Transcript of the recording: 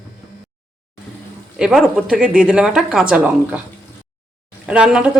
এবার উপর থেকে দিয়ে দিলাম একটা কাঁচা লঙ্কা। রান্নাটা তো।